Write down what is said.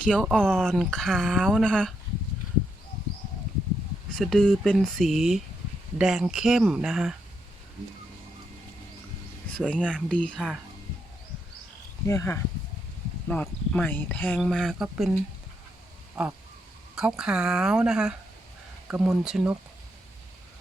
ขียวอ่อนขาวนะคะ สะดือเป็นสี แดงเข้มนะคะ สวยงามดีค่ะ เนี่ยค่ะ หลอดใหม่แทงมาก็เป็น ออก ขาวๆนะคะ กมลชนก